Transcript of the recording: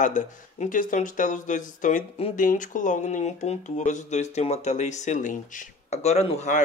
Em questão de tela, os dois estão idênticos, logo nenhum pontua, pois os dois têm uma tela excelente. Agora no hardware,